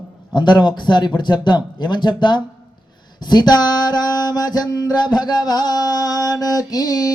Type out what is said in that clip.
అందరం ఒకసారి ఇప్పుడు చెప్దాం. ఏమని చెప్దాం? సీతారామచంద్ర భగవాన్ కీ.